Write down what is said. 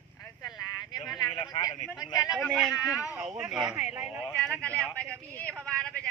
เอาสลาเมียฝรั่ง มีราคาแบบนี้ บางเทีเราก็ แม่นคุ้มเขาว่า เขาให้ไร บางเทีเราก็แล้วไปกับมีเพราะว่าเราไป